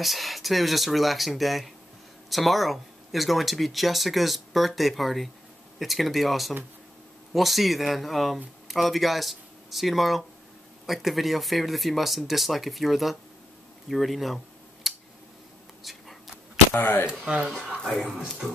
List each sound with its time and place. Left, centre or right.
0.0 s speech: centre
13.8 s a sound: centre
15.8 s whispering: centre
16.7 s speech: left
17.1 s speech: centre
17.8 s speech: centre